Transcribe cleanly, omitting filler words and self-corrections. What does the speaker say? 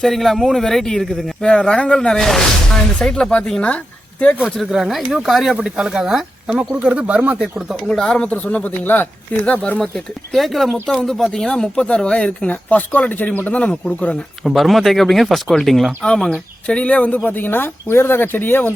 சரிங்களா? 3 வெரைட்டி இருக்குதுங்க. வேற ரகங்கள் நிறைய இருக்குது. இந்த சைட்டில் பார்த்தீங்கன்னா தேக்கு வச்சிருக்கிறாங்க. இதுவும் காரியாபட்டி தாலுக்கா தான். நம்ம கொடுக்கறது பர்மா தேக்கு கொடுத்தோம். உங்களோட ஆரம்பத்தில் சொன்ன பார்த்தீங்களா, இதுதான் பர்மா தேக்கு. தேக்கில் மொத்தம் வந்து பார்த்தீங்கன்னா 36 வகை இருக்குங்க. ஃபர்ஸ்ட் குவாலிட்டி செடி மட்டும் தான் நம்ம கொடுக்குறோங்க. பர்மா தேக்கு அப்படிங்கிறது ஃபர்ஸ்ட் குவாலிட்டிங்களா? ஆமாங்க. செடியிலே வந்து பார்த்தீங்கன்னா உயர்தக செடியே வந்து.